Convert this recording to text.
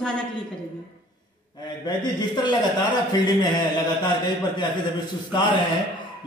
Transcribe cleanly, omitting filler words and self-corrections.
झाझा के लिए करेंगे। वैद्य, जिस तरह लगातार आप फील्ड में है, लगातार कई प्रत्याशी सभी सुस्ता रहे हैं,